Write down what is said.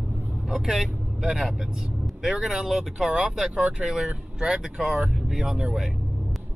Okay, that happens. They were going to unload the car off that car trailer, drive the car, and be on their way.